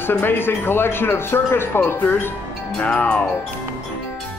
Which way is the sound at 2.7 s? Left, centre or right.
Centre.